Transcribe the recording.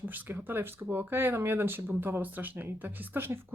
Wszystkie hotele i wszystko było ok. Tam jeden się buntował strasznie i tak się strasznie.